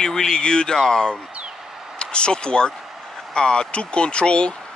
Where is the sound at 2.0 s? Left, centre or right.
Left.